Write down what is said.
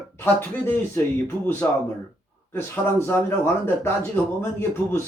다투게 돼 있어요. 이게 부부싸움을. 그 사랑싸움이라고 하는데 따지고 보면 이게 부부싸움.